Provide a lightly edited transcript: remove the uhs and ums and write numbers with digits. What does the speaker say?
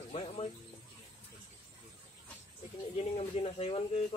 May, amay. Kanya dyan nga di nasaywan ko.